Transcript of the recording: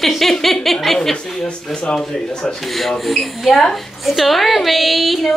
I know, see, that's all day. That's how she is all day long. Yeah. Stormy. You know.